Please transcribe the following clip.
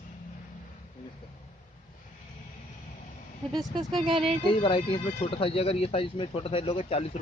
Hibiscus का क्या rate है? कई वैरायटी है इसमें। छोटा साइज, अगर ये साइज इसमें छोटा साइज लोगे 40।